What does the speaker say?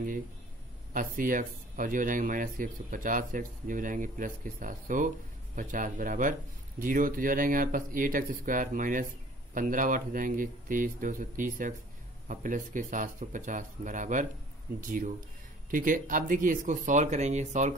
80x और ये हो जाएंगे माइनस के 150x, ये हो जाएंगे प्लस के 750 बराबर 0। तो ये हो जाएंगे हमारे पास 8x square minus 15 वाट हो जाएंगे 23 230x और प्लस के 750 बराबर 0। ठीक है, अब देखिए इसको सॉल्व करेंगे। सॉल्व।